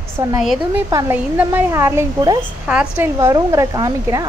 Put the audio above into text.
So நான் எதுவுமே பண்ணல. இந்த மாதிரி ஹேர்லைன் கூட ஹேர் ஸ்டைல் வருங்கிற காமிக்கிறேன்.